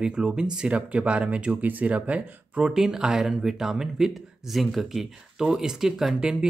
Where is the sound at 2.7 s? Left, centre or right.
Centre.